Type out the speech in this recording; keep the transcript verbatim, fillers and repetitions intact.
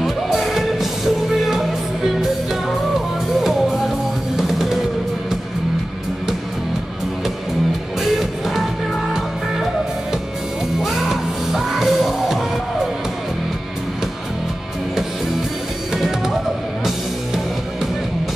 Will you chew me up, spit me down, honey? Oh, I don't really care. Will you find me right there? Well, I find you.